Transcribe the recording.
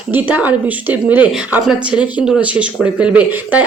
গীতা আর বিশুদেব মিলে আপনার ছেলে কিন্তু ওরা শেষ করে ফেলবে। তাই।